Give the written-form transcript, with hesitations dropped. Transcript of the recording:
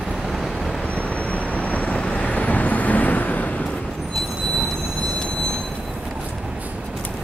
(no speech)